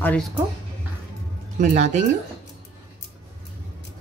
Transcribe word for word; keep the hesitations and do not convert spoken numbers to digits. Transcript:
और इसको मिला देंगे।